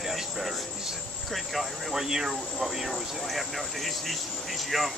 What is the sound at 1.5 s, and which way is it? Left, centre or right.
Speech, centre.